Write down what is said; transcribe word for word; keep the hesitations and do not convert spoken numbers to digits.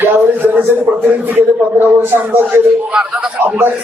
यावेळी ज्यांनी ज्यांनी प्रतिनिधित्व केले, पंधरा वर्ष आमदार केले, आमदार.